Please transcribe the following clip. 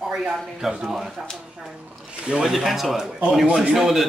Are you automating yourself? Gotta do mine. That's what I'm trying to figure out. Yo, where's your pencil at? 21. You know what the